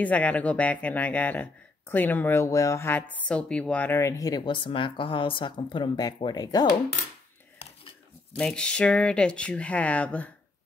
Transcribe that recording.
These I got to go back and I got to clean them real well, hot soapy water, and hit it with some alcohol so I can put them back where they go. Make sure that you have